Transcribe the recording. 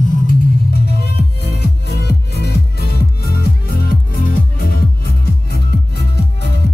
(no speech)